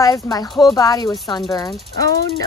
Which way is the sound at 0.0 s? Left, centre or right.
Centre.